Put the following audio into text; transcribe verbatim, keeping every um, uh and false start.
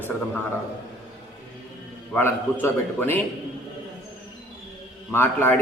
దశరథ మహారాజు వాళ్ళని కూర్చోబెట్టుకొని మాట్లాడి.